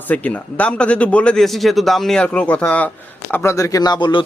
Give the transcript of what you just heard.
আছে কিনা। দামটা যেহেতু বলে দিয়েছি সেহেতু দাম নিয়ে আর কোনো কথা আপনাদেরকে না বললেও।